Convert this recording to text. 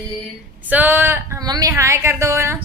So mummy हाय कर दो।